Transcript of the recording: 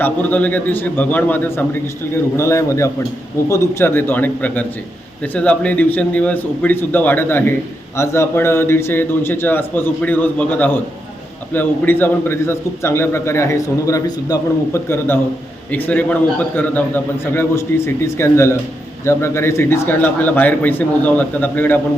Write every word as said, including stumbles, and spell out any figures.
शहापूर तालुक्यातील श्री भगवान महादेव सामरिक क्रिस्टल केअर रुग्णालयामध्ये आपण मोफत उपचार देतो अनेक प्रकारचे. तसेच आपले दिवसेंदिवस ओ पी डीसुद्धा वाढत आहे. आज आपण दीडशे दोनशेच्या आसपास O P D रोज बघत आहोत. आपल्या ओ पी डीचा पण प्रतिसाद खूप चांगल्या प्रकारे आहे. सोनोग्राफीसुद्धा आपण मोफत करत आहोत, एक्सरे पण मोफत करत आहोत आपण. सगळ्या गोष्टी, C T scan झालं, ज्या प्रकारे सी टी स्कॅनला आपल्याला बाहेर पैसे मोजावे लागतात, आपल्याकडे आपण.